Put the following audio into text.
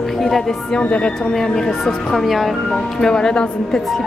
Pris la décision de retourner à mes ressources premières. Donc me voilà dans une petite.